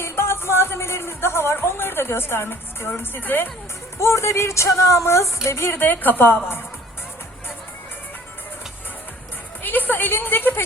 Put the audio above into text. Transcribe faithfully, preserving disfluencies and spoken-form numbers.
Bazı malzemelerimiz daha var. Onları da göstermek istiyorum size. Burada bir çanağımız ve bir de kapağı var. Elisa elindeki.